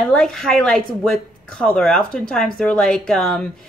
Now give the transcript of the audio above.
I like highlights with color. Oftentimes they're like